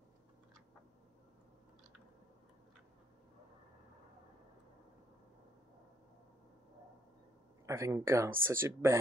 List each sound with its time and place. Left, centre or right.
7.6 s speech: centre